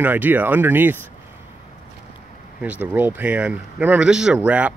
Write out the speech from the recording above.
An idea underneath, here's the roll pan. Now remember, this is a wrap.